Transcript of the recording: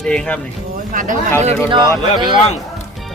เองครับนี่ โอ้ยมาเด้อมา ข้าวเหนียว เด้อพี่น้อง ร้อน เด้อพี่น้อง